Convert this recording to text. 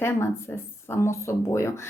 Тема, це само собою.